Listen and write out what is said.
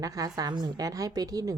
นะคะ 31 แอดให้ไปที่